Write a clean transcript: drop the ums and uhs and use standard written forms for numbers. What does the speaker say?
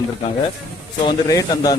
வந்திருக்காங்க. ஸோ வந்து ரேட் அந்த